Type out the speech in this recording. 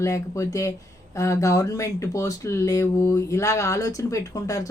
లేకపోతే గవర్నమెంట్ పోస్టులు లేవు, ఇలాగ ఆలోచన పెట్టుకుంటారు.